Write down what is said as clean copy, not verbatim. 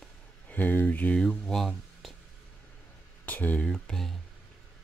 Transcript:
who you want to be.